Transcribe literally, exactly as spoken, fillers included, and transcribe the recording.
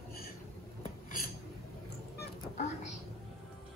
Okay.